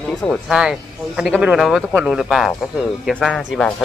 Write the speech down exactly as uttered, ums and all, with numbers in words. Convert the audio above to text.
ที่สุดใช่ อันนี้ก็ไม่รู้นะว่าทุกคนรู้หรือเปล่า ก็คือเกี๊ยวซ่าฮาชิบังเขา